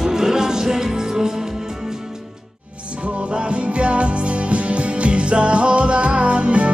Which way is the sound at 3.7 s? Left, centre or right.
Right.